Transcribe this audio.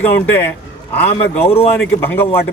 ఉంటే ఆమె గౌరవానికి భంగం వాటి.